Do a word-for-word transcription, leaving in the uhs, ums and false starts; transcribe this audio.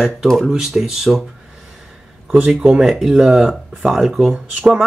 Lui stesso, così come il falco. Squamato.